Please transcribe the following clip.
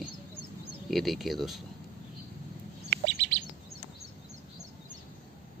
ये देखिए दोस्तों।